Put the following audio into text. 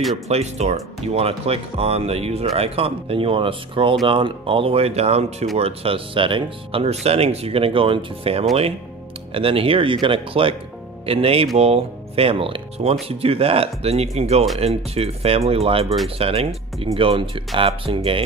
Your Play Store, you want to click on the user icon, then you want to scroll down all the way down to where it says settings. Under settings, you're going to go into family, and then here you're going to click enable family. So once you do that, then you can go into family library settings. You can go into apps and games.